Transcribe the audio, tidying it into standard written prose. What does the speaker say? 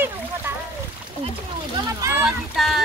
Kita.